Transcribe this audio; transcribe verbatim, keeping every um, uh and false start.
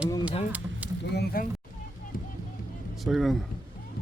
동영상? 동영상? 저희는.